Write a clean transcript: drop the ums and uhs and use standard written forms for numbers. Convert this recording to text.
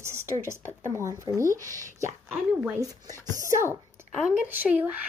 Sister just put them on for me. Yeah, anyways, so I'm gonna show you